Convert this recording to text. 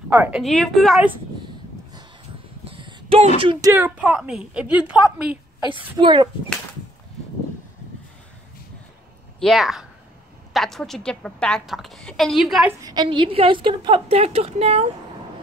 Alright, and you guys, don't you dare pop me. If you pop me, I swear to... Yeah, that's what you get for back talk. And you guys gonna pop back talk now?